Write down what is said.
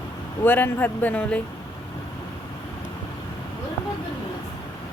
वरण भात बनवले. वरण भात बनवलास?